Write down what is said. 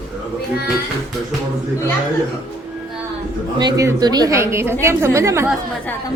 મેં કીધું તું રિહાઈ ગઈ છે. કેમ છો, મજામાં?